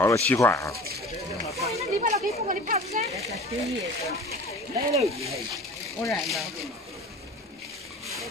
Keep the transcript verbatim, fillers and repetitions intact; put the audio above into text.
个七块啊。我认得。